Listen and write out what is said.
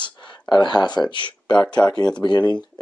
At a half inch, back tacking at the beginning.